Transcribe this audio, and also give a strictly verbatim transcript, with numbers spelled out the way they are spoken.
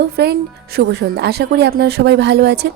Friend, শুভ সন্ধ্যা। আশা করি আপনারা সবাই ভালো আছেন।